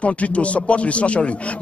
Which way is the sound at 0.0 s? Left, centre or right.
Left.